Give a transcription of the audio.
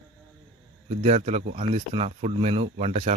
విద్యార్థులకు అందిస్తున్న food menu వంటశాల.